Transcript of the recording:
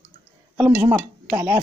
المجمر تاع العافية.